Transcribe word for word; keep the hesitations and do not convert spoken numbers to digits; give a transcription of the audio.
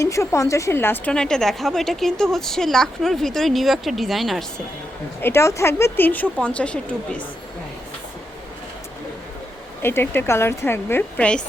তিনশো পঞ্চাশের last one এটা দেখাবো। এটা কিন্তু হচ্ছে লাখনোর ভিতরে নিউ একটা ডিজাইন আসছে, এটাও থাকবে তিনশো পঞ্চাশের টু পিস। এটা একটা কালার থাকবে, প্রাইস।